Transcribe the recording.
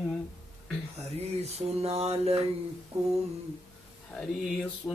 حريص عليكم. حريص.